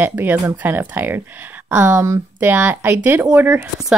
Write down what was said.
Because I'm kind of tired. That I did order.